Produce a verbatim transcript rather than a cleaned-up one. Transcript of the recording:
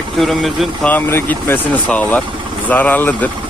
Enjektörümüzün tamire gitmesini sağlar. Zararlıdır.